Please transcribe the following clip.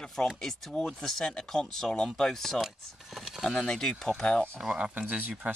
From is towards the centre console on both sides, and then they do pop out. So what happens is you press